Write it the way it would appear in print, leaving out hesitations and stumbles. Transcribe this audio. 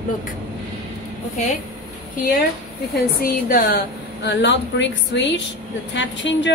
Look, okay, here you can see the Loudbric switch, the tap changer.